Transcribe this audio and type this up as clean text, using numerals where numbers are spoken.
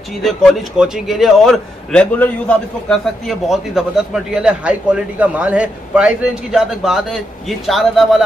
चीज़ है college coaching के लिए और रेगुलर यूज आप इसको कर सकती है। बहुत ही ज़बरदस्त मटेरियल है, हाई क्वालिटी का माल है। प्राइस रेंज की जहाँ तक बात है, ये 4000 वाला।